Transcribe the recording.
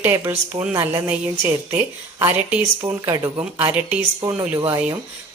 Table spoon നല്ല നെയ്യും ചേർത്ത് അര ടീസ്പൂൺ കടുകും അര ടീസ്പൂൺ ഉലുവായും.